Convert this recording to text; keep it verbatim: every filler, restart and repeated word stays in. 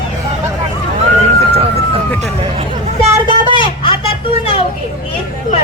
शारदाबाई, आता तू नाव घे.